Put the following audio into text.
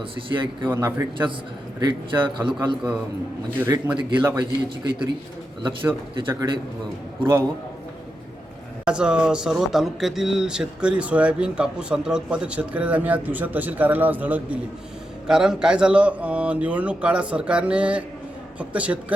CCI किंवा नाफेडच्याच रेटच्या खालोखाल म्हणजे रेटमध्ये गेला पाहिजे, याची काहीतरी लक्ष त्याच्याकडे पुरवावं. आज सर्व तालुक्यातील शेतकरी, सोयाबीन, कापूस, संत्रा उत्पादक शेतकरी आम्ही आज तिवसा तहसील कार्यालयास धडक दिली. कारण काय झालं, निवडणूक काळात सरकारने फक्त शेतकरी.